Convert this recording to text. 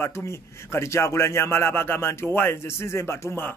Abatumye. Kati Kyagulanyi amala abagamba nti owaaye nze sinze mbatuma.